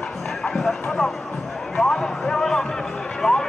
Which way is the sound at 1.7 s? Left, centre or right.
Centre.